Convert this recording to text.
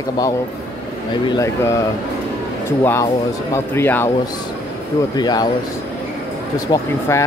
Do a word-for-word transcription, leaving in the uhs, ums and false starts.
About maybe like uh, two hours, about three hours, two or three hours. Just walking fast.